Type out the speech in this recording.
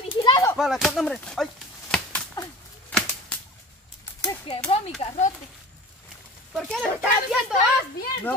Vigilado. Para acá, hombre. Ay. Se quebró mi garrote. ¿Por qué los estás viendo? Viendo?